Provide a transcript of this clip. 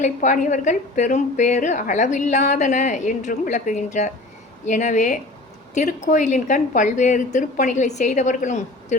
பாடியவர்கள் பெரும் பேறு அளவில்லாதன என்றும் விளக்குகின்றார். எனவே திருக்கோயிலின் கண் பல்வேறு திருப்பணிகளை செய்தவர்களும்.